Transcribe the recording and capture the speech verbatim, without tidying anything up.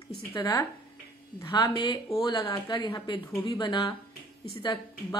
इसी तरह धा में ओ लगाकर यहाँ पे धोबी बना। इसी तरह।